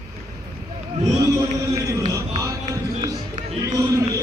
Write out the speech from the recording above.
3 ഗോളുകൾ നേടിക്കൊണ്ട് പാലക്കാട് പിസ്റ്റൾസ് ഈ ടൂർണമെന്റിലെ.